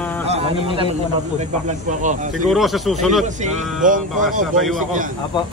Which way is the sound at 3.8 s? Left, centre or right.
Right.